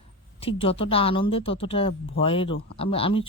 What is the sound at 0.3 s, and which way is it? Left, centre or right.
Speech, centre.